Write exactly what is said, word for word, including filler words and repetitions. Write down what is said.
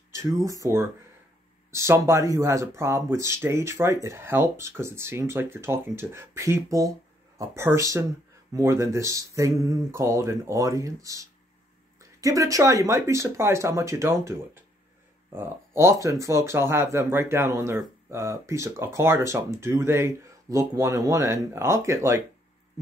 Two, for somebody who has a problem with stage fright, it helps 'cause it seems like you're talking to people, a person, more than this thing called an audience. Give it a try. You might be surprised how much you don't do it. Uh, often, folks, I'll have them write down on their, uh, piece of a card or something, do they look one-on-one? And I'll get like